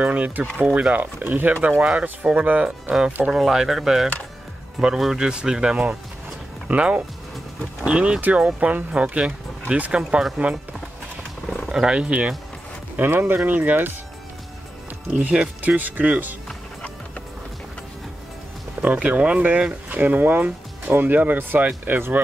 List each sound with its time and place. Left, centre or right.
0.0 s speech: right
0.9 s speech: right
1.8 s speech: right
3.3 s speech: centre; by 10.3 s right
11.4 s roaring cats: centre
11.7 s speech: centre
13.0 s speech: right
15.0 s speech: right
18.8 s speech: right